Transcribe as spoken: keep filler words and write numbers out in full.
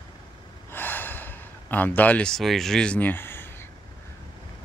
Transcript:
Отдали свои жизни.